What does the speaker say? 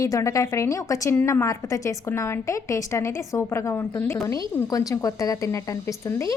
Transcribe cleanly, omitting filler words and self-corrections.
ఈ దొండకాయ ఫ్రైని ఒక చిన్న మార్పుతో చేసుకున్నామంటే టేస్ట్ అనేది సూపర్గా ఉంటుంది, ఇంకొంచెం కొత్తగా తిన్నట్టు అనిపిస్తుంది.